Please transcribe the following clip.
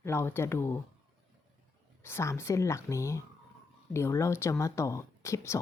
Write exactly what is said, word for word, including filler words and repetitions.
เราจะดู สามเส้นหลักนี้ เดี๋ยวเราจะมาต่อคลิปสอง